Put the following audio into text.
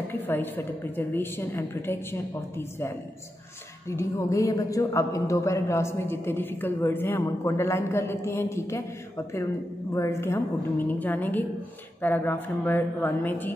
Sacrifice for the preservation and protection of these values. Reading हो गई है बच्चों। अब इन दो पैराग्राफ्स में जितने डिफ़िकल्ट वर्ड्स हैं, हम उनको अंडरलाइन कर लेते हैं, ठीक है, और फिर उन वर्ड्स के हम उर्दू मीनिंग जानेंगे। पैराग्राफ नंबर 1 में जी।